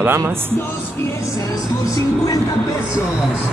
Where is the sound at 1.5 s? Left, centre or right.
Left.